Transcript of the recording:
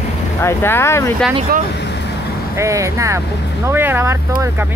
Ahí está el británico. Nada, no voy a grabar todo el camino.